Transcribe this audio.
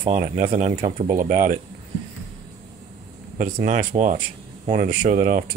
On it. Nothing uncomfortable about it. But it's a nice watch. Wanted to show that off to